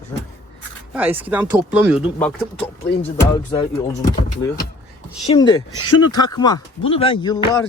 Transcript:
Ya eskiden toplamıyordum. Baktım toplayınca daha güzel yolculuk yapılıyor. Şimdi şunu takma. Bunu ben yıllarca